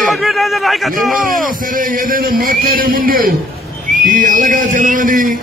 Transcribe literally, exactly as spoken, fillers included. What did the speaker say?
ఎవరైనా సరే ఏదైనా మాట్లాడే ముందు ఈ అలగా జనమని.